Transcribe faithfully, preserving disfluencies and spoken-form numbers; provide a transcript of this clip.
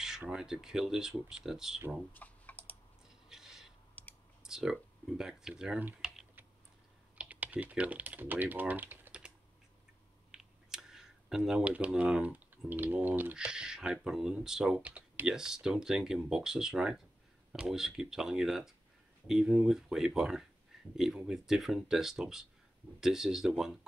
Try to kill this. Whoops, that's wrong. So back to there. Pkill Waybar. And now we're gonna launch Hyprland. So yes, don't think in boxes, right? I always keep telling you that. Even with Waybar, even with different desktops, this is the one.